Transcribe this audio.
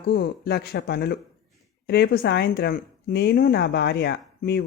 నాకు 1,00,000 పనులు. రేపు సాయంత్రం నేను నా భార్య మీ